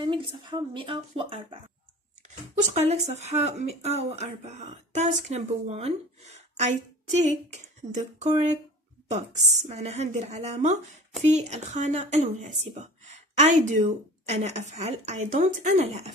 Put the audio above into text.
صفحة 104. وش قال لك صفحة 104؟ Task number 1، I tick the correct box، معناها ندير علامة في الخانة المناسبة. I do أنا أفعل، I don't أنا لا.